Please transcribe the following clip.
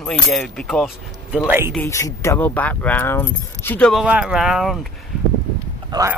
We, dude, because the lady, she doubled back round. She doubled back round. Like